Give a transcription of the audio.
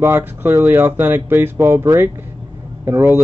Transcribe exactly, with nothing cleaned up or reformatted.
Box, clearly authentic baseball break. Gonna roll the